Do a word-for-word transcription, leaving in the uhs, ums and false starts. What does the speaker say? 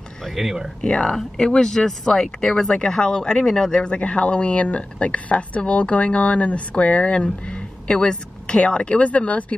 Like anywhere. Yeah, it was just like, there was like a Halloween, I didn't even know there was like a Halloween like festival going on in the square, and mm-hmm. it was chaotic. It was the most people.